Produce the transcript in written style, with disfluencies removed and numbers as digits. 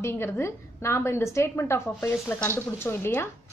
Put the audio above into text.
அப்படிங்கிறது நாம் இந்த ஸ்டேட்மெண்ட் ஆஃப் அஃபேர்ஸில் கண்டுபிடிச்சோம் இல்லையா?